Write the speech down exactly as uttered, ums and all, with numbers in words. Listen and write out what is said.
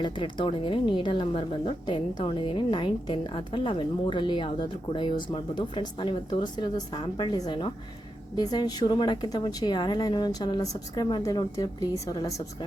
Thread ತೊಗೊಂಡಿದ್ದೀನಿ. Needle number ಬಂದು ten ತೊಗೊಂಡಿದ್ದೀನಿ. ನೈನ್, ಟೆನ್ ಅಥವಾ ಲೆವೆನ್, ಮೂರಲ್ಲಿ ಯಾವುದಾದ್ರೂ ಕೂಡ ಯೂಸ್ ಮಾಡ್ಬೋದು. ಫ್ರೆಂಡ್ಸ್, ನಾನು ಇವತ್ತು ತೋರಿಸ್ತಿರೋದು sample design. Design ಶುರು ಮಾಡೋಕ್ಕಿಂತ ಮುಂಚೆ ಯಾರೆಲ್ಲ ಇನ್ನೂ ನನ್ನ ಚಾನಲ್ನ ಸಬ್ಸ್ಕ್ರೈಬ್ ಮಾಡದೆ ನೋಡ್ತೀರೋ, ಪ್ಲೀಸ್ ಅವರೆಲ್ಲ ಸಬ್ಸ್ಕ್ರೈಬ್.